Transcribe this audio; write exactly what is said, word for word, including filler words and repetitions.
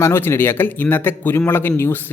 മനോജ് നെടിയാക്കൽ. ഇന്നത്തെ കുരുമുളക് ന്യൂസ്.